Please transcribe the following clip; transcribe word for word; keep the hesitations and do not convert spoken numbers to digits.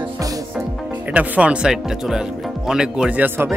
এটা ফ্রন্ট সাইডটা চলে আসবে, অনেক গর্জিয়াস হবে।